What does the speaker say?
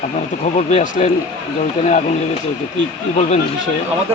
আপনারা তো খবর পেয়ে আসলেন যে ওইখানে আগুন লেগেছে, তো কি কি বলবেন এই বিষয়ে? আমাদের।